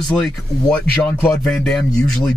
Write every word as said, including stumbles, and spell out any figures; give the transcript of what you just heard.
Like what Jean-Claude Van Damme usually